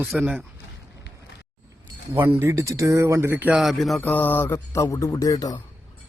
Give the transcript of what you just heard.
തന്നെ വണ്ടി ഇടിച്ചിട്ട് വണ്ടിയുടെ ക്യാബിനൊക്കെ ആകെ തവിട് പൊടിയായിട്ടാ.